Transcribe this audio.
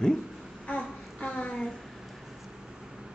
Ah.